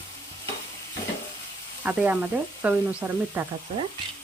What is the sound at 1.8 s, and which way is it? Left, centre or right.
Sizzle, centre.